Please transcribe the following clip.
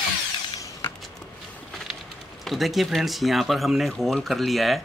तो देखिए फ्रेंड्स, यहाँ पर हमने होल कर लिया है।